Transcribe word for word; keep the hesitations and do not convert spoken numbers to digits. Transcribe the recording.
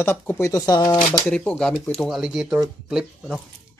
Tap ko po ito sa battery po gamit po itong alligator clip, ano.